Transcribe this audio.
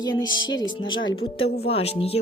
Є нещирість, на жаль, будьте уважні, є.